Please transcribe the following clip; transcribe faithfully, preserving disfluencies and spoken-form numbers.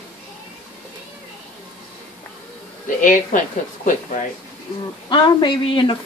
The eggplant cooks quick, right? Uh, maybe in the